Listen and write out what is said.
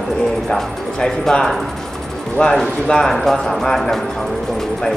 ตัวเองกลับไปใช้ที่บ้าน หรือว่าอยู่ที่บ้านก็สามารถนำความรู้ตรงนี้ไป